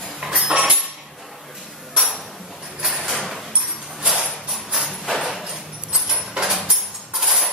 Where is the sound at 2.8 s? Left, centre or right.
Centre.